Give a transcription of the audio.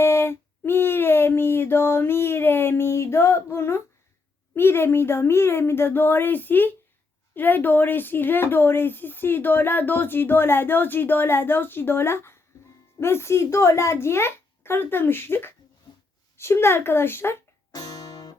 Mi, re, mi, do, mi, re, mi, do. Bunu mi, re, mi, do, mi, re, mi, do, do, re, si, re, do, re, si, re, do, re, si, si, do, la, do, si, do, la, do, si, do, la, do, si, do, la ve si, do, la diye kanıtlamıştık. Şimdi arkadaşlar.